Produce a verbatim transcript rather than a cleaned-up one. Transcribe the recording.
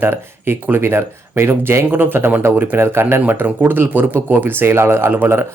இக்குழுவினர். மேலும் ஜெயங்கொண்டம் சட்டமன்ற உறுப்பினர் கண்ணன் மற்றும் கூடுதல் பொறுப்பு கோவில் செயலாளர் அலுவலர்.